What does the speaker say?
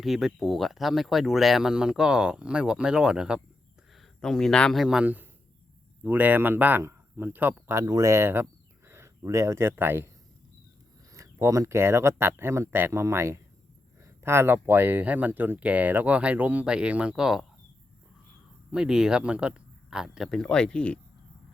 ทีไปปลูกอะถ้าไม่ค่อยดูแลมันมันก็ไม่รอดนะครับ ต้องมีน้ำให้มัน ดูแลมันบ้าง มันชอบการดูแลครับ ดูแลเอาใจใส่ พอมันแก่แล้วก็ตัดให้มันแตกมาใหม่ ถ้าเราปล่อยให้มันจนแก่แล้วก็ให้ล้มไปเองมันก็ ไม่ดีครับ มันก็อาจจะเป็นอ้อยที่